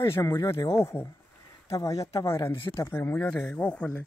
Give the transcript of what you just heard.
Y se murió de ojo. Ya estaba grandecita, pero murió de ojo.